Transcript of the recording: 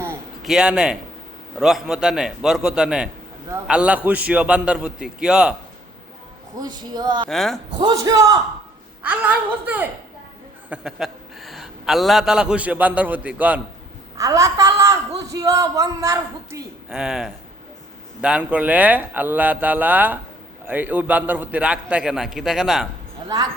কি আনে? রহমত আনে, বরকত আনে। আল্লাহ খুশি হ বান্দার প্রতি। কিয়? খুশি। হ্যাঁ, খুশি আল্লাহর প্রতি। আল্লাহ তাআলা খুশি বান্দার প্রতি। কোন? আল্লাহ তাআলা খুশি বান্দার প্রতি। হ্যাঁ, দান করলে আল্লাহ তাআলা ওই বান্দার প্রতি রাগ থাকে না। কি থাকে না? রাগ।